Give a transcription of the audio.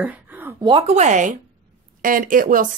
Walk away, and it will